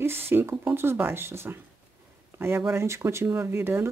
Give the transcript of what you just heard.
E 5 pontos baixos, ó. Aí, agora, a gente continua virando.